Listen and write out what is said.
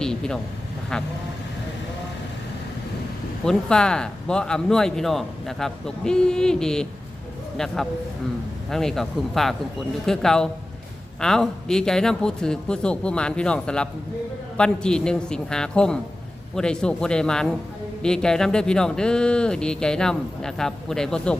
ดีพี่น้องนะครับ ฝนฟ้าบ่อำนวยพี่น้องนะครับ ตกดีดี นะครับ ทั้งนี้ก็ครึ้มฟ้าครึ้มฝนอยู่คือเก่า เอาดีใจนำผู้ถืกผู้โชคผู้หมานพี่น้อง สำหรับ วันที่ 1 สิงหาคม ผู้ใดโชคผู้ใดหมาน ดีใจนำเด้อพี่น้องเด้อ ดีใจนำนะครับ ผู้ใดบ่โชค